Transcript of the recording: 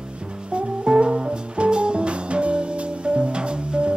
(no speech)